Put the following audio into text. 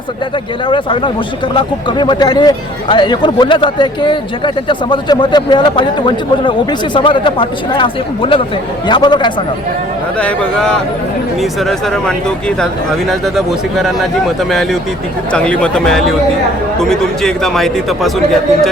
सध्याच्या गेल्या वेळेस अविनाश भोसीकरला खूप कमी मते आणि एकूण बोलल्या जाते की जे काय त्यांच्या समाजाचे मते मिळायला पाहिजे ते वंचित बहुजन ओबीसी समाजाच्या पाठीशी नाही असं एकूण बोललं जाते, याबद्दल काय सांगा? दादा, हे बघा, मी सरळ सरळ मानतो की अविनाशदादा भोसीकरांना जी मतं मिळाली होती ती खूप चांगली मतं मिळाली होती. तुम्ही तुमची एकदा माहिती तपासून घ्या. तुमच्या.